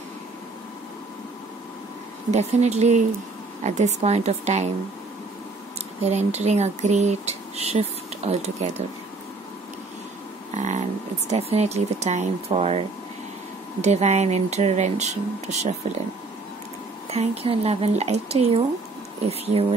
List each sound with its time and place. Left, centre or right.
2.3 s speech: right
6.0 s speech: right
10.5 s speech: right
17.1 s speech: right